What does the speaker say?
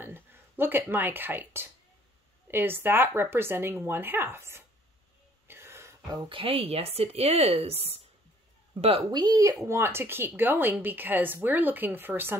Look at my kite. Is that representing 1/2? Okay, yes it is. But we want to keep going because we're looking for something.